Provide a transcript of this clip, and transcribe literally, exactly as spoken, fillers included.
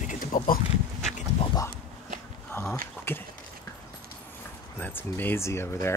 Get the bubble. Get the bubble. Huh? Go get it. That's Maisie over there.